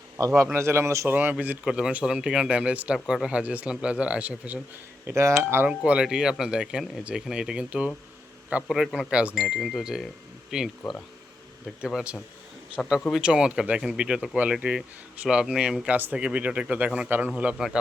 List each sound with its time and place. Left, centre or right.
0.5 s a man's voice: right
1.1 s speech: right
1.6 s speech: centre
5.0 s a man's voice: right
5.6 s speech: centre
9.3 s speech: centre
12.8 s speech: centre
13.2 s speech: centre